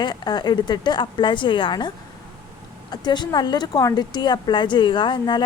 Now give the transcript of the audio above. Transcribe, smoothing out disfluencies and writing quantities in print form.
എടുത്തിട്ട് അപ്ലൈ ചെയ്യുകയാണ്. അത്യാവശ്യം നല്ലൊരു ക്വാണ്ടിറ്റി അപ്ലൈ ചെയ്യുക, എന്നാലേ.